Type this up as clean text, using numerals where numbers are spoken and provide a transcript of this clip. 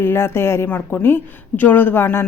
ಎಲ್ಲ ತಯಾರಿ ಮಾಡ್ಕೊಂಡು ಜೋಳದ ಬಾಣ.